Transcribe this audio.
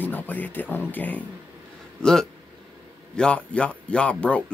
Nobody at their own game. Look, y'all broke.